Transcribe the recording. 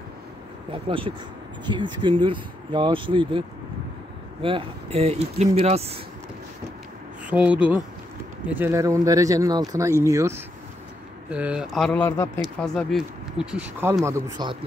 Yaklaşık 2-3 gündür yağışlıydı ve iklim biraz soğudu. Geceleri 10 derecenin altına iniyor. Arılarda pek fazla bir uçuş kalmadı bu saatlerde.